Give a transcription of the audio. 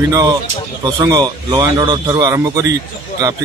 ବିଭିନ୍ନ ପ୍ରସଙ୍ଗ, ଲ and order ଠାରୁ ଆରମ୍ଭ କରି ଟ୍ରାଫିକ୍।